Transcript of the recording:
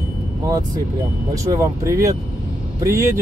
Молодцы прям. Большой вам привет. Приедем.